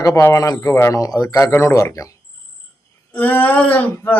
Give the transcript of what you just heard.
പാവാണ് എനിക്ക് വേണോ? അത് കാക്കനോട് പറഞ്ഞോ?